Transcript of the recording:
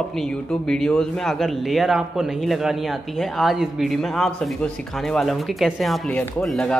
अपनी YouTube videos में अगर लेयर आपको नहीं लगानी आती है, आज इस वीडियो में आप सभी को सिखाने वाला हूं कि कैसे आप लेयर को लगा।